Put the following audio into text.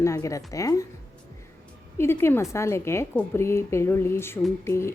ಚೆನ್ನಾಗಿರುತ್ತೆ. ಇದಕ್ಕೆ ಮಸಾಲೆಗೆ ಕೊಬ್ಬರಿ, ಬೆಳ್ಳುಳ್ಳಿ, ಶುಂಠಿ.